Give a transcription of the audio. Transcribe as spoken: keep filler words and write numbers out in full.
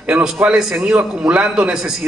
En los cuales se han ido acumulando necesidades.